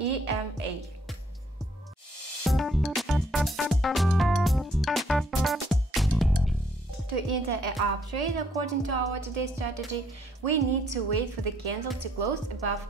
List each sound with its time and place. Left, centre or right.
0.0 s music: right
2.4 s music: centre
7.2 s a woman's voice: right